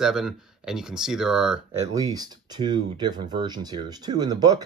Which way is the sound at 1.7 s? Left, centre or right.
Centre.